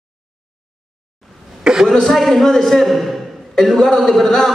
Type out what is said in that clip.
Buenos Aires no ha de ser el lugar donde perdamos.